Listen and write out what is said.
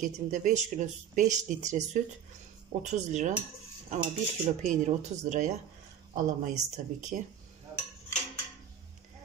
Marketimde 5 kilo 5 litre süt 30 lira ama 1 kilo peyniri 30 liraya alamayız tabii ki.